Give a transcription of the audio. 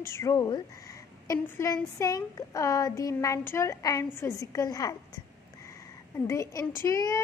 Role influencing the mental and physical health. The interior.